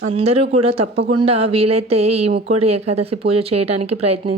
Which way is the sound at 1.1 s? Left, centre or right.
Right.